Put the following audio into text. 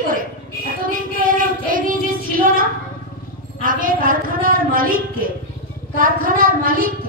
করে? এতদিন তো এই জিনিস ছিল না। আগে কারখানার মালিককে।